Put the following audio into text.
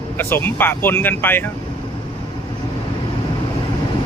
ผสมปะปนกันไปฮะ